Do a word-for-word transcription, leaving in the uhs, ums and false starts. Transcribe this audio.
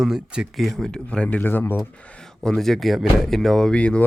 ഒന്ന് ചെക്ക് ചെയ്യാൻ പറ്റും. ഫ്രണ്ടിലെ സംഭവം ഒന്ന് ചെക്ക് ചെയ്യാം. പിന്നെ ഇന്നോവ വി എന്ന്.